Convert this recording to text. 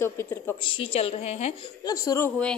तो पितृपक्षी चल रहे हैं, मतलब शुरू हुए।